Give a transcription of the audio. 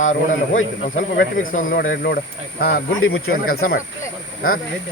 ರೋಡೆಲ್ಲ ಹೋಯ್ತು. ಒಂದು ಸ್ವಲ್ಪ ವೆಟ್ ಮಿಕ್ಸ್ ಒಂದು ಲೋಡ್, ಎರಡು ಲೋಡ್, ಹಾಂ, ಗುಂಡಿ ಮುಚ್ಚಿ ಒಂದು ಕೆಲಸ ಮಾಡಿ. ಹಾಂ.